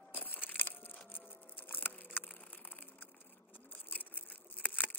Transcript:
(no speech)